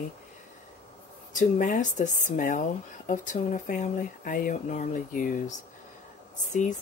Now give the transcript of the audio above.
To mask the smell of tuna, family, I don't normally use